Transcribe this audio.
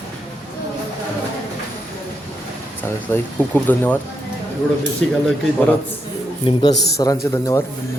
चालेल ताई, खूप खूप धन्यवाद. एवढं बेसिक आलं की बरंच. निमकर सरांचे धन्यवाद.